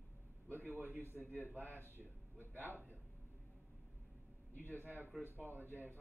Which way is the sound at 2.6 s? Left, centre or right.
Left.